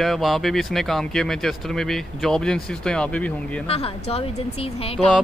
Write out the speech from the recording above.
वहाँ पे भी इसने काम किया, मैनचेस्टर में भी। जॉब एजेंसीज तो यहाँ पे भी होंगी, है ना? हाँ, जॉब एजेंसीज हैं। तो आप।